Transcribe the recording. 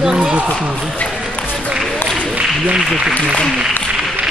Biliyor musun?